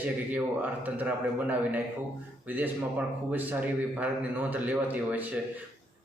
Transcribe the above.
કે કેવું અર્થતંત્ર આપણે બનાવી નાખ્યું. વિદેશમાં પણ ખૂબ જ સારી એવી ભારતની નોંધ લેવાતી હોય છે.